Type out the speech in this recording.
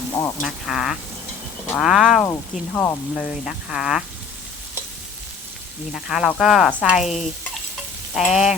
ออกนะคะ ว้าวกลิ่นหอมเลยนะคะ นี่นะคะเราก็ใส่ แตง